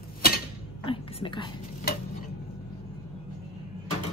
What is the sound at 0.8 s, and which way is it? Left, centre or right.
Speech, centre.